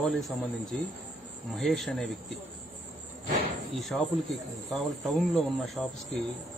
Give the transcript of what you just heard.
కావలికి సంబంధించి మహేష్ అనే వ్యక్తి ఈ షాపులకి కావలి టౌన్లో ఉన్న షాప్స్కి.